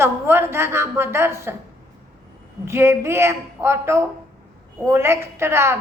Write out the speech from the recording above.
Samvardhana Motherson, JBM auto, Olectra.